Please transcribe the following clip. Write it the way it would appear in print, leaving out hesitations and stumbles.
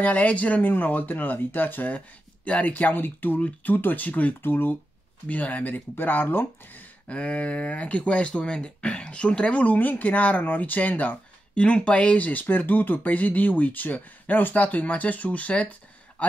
Leggere almeno una volta nella vita, cioè il richiamo di Cthulhu, tutto il ciclo di Cthulhu bisognerebbe recuperarlo. Anche questo ovviamente sono tre volumi che narrano la vicenda in un paese sperduto, il paese di Witch, nello stato di Massachusetts.